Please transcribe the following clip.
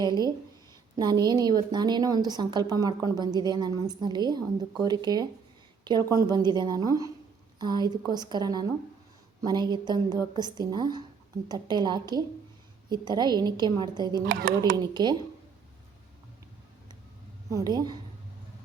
ಅಲ್ಲಿ ನಾನೇನು ಇವತ್ತು ನಾನೇನೋ ಒಂದು ಸಂಕಲ್ಪ ಮಾಡ್ಕೊಂಡು ಬಂದಿದ್ದೆ, ನನ್ನ ಮನಸ್ಸಿನಲ್ಲಿ ಒಂದು ಕೋರಿಕೆ ಕೇಳ್ಕೊಂಡು ಬಂದಿದ್ದೆ ನಾನು. ಇದಕ್ಕೋಸ್ಕರ ನಾನು ಮನೆಗೆ ತಂದು ಅಕ್ಕಸ್ತಿನ ಒಂದು ತಟ್ಟೆಲಿ ಹಾಕಿ ಈ ಥರ ಎಣಿಕೆ ಮಾಡ್ತಾಯಿದ್ದೀನಿ, ಜೋಡಿ ಎಣಿಕೆ ನೋಡಿ.